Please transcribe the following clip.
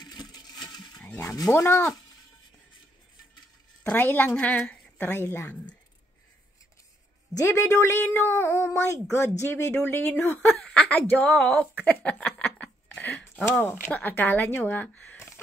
Ayan, bunot. Try lang ha. Try lang. GB Dolino. Oh my God, GB Dolino. Joke. Oh, akala nyo ha.